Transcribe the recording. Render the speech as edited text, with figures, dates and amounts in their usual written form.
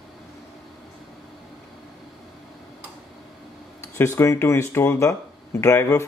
So it's going to install the driver.